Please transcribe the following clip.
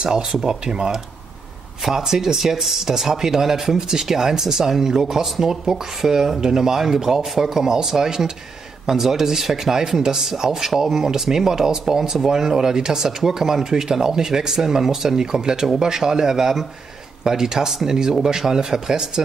Ist auch suboptimal. Fazit ist jetzt, das HP 350 G1 ist ein Low-Cost-Notebook, für den normalen Gebrauch vollkommen ausreichend. Man sollte sich verkneifen, das Aufschrauben und das Mainboard ausbauen zu wollen, oder die Tastatur kann man natürlich dann auch nicht wechseln. Man muss dann die komplette Oberschale erwerben, weil die Tasten in diese Oberschale verpresst sind.